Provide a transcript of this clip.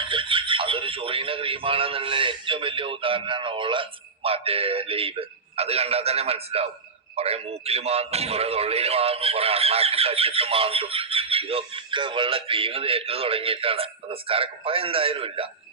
അതൊരു ചൊറിയുന്ന ക്രീമാണെന്നുള്ള ഏറ്റവും വലിയ ഉദാഹരണമാണ് ഓളെ മറ്റേ ലൈവ്. അത് കണ്ടാൽ തന്നെ മനസ്സിലാവും. കുറെ മൂക്കിൽ മാന്തും, കുറെ തൊള്ളയിൽ മാന്തും, കുറെ അണ്ണാക്കി കച്ചിട്ട് മാന്തും. ഇതൊക്കെ ഇവളുടെ ക്രീം തേക്കൽ തുടങ്ങിയിട്ടാണ്. നിസ്കാരക്കുപ്പായം എന്തായാലും ഇല്ല.